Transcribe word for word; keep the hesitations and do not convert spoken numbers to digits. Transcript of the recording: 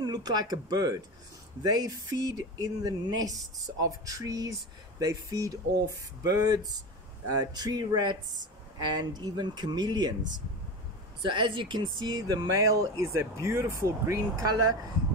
Look like a bird. They feed in the nests of trees. They feed off birds, uh, tree rats, and even chameleons. So as you can see, the male is a beautiful green color.